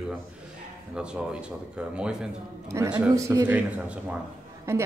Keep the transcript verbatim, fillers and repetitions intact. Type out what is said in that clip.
En dat is wel iets wat ik uh, mooi vind, om mensen En- en hoe te zie je die- verenigen, zeg maar. En,